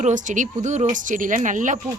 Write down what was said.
Rose செடி, புது rose செடியில் நல்லா பூ.